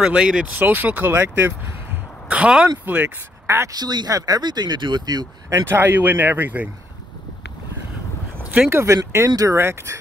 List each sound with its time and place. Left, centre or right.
0.0 s speech: centre
0.6 s speech: right
2.2 s speech: centre
3.4 s a woman's voice: right
3.7 s speech: right
5.7 s speech: right
8.6 s speech: right
9.6 s speech: right